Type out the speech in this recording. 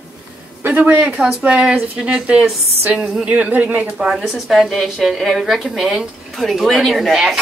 By the way, cosplayers, if you're new at this and new at putting makeup on, this is foundation, and I would recommend putting blending neck.